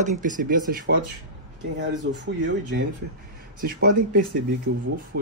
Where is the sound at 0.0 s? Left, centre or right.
Right.